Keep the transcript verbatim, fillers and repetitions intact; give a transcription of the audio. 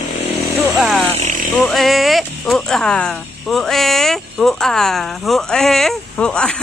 O A O E O A O E O A O E O A.